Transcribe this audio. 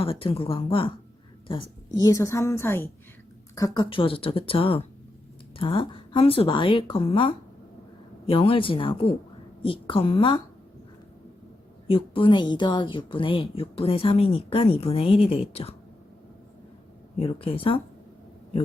같은 구간과 자, 2에서 3 사이 각각 주어졌죠. 그쵸? 자, 함수 마 1, 0을 지나고 2, 6분의 2 더하기 6분의 1, 6분의 3이니까 2분의 1이 되겠죠. 이렇게 해서.